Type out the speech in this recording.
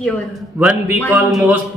Yun. 1 week almost.